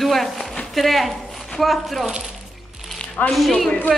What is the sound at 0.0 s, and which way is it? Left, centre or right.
A woman's voice, centre.